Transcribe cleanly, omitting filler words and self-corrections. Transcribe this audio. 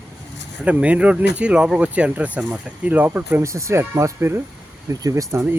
అంటే main road నుంచి లోపలికి వచ్చే ఎంట్రన్స్ అనమాట. ఈ లోపల ప్రెమిసెస్ అట్మాస్ఫియర్ మీకు చూపిస్తాను.